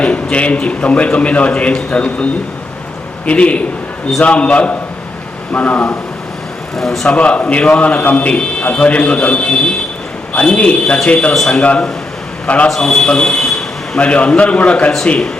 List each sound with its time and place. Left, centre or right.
0.0 s a man's voice: left
3.2 s a man's voice: left
6.7 s speech: centre
7.1 s a man's voice: centre
12.6 s a man's voice: centre
14.0 s a man's voice: left